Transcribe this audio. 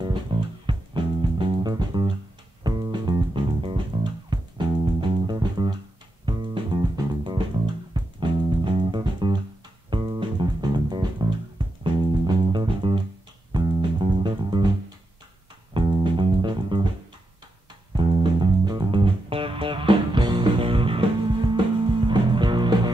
(no speech)